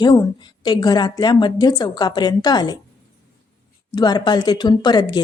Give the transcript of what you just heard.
घेऊन ते घरातल्या मध्य चौकापर्यंत आले. द्वारपाल तेथून परत गेले.